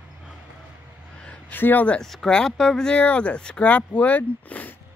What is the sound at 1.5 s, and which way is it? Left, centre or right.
Speech, left.